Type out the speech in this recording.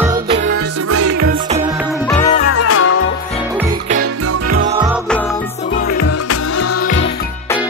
Others to break us down. We got no problems to worry about now.